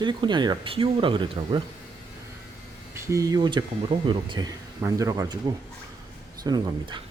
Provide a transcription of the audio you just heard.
실리콘이 아니라 PU라 그러더라고요. PU 제품으로 이렇게 만들어 가지고 쓰는 겁니다.